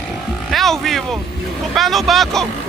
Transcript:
É ao vivo. Com o pé no banco.